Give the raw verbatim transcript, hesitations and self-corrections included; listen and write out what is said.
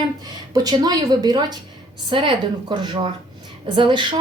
Починаю вибирати середину коржа. Залишаю.